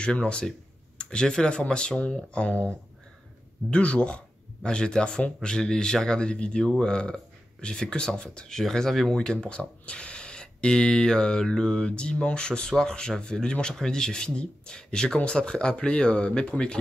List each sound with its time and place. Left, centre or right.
0.0 s speech: left
3.7 s speech: left
6.2 s speech: left; by 9.1 s centre
9.1 s speech: centre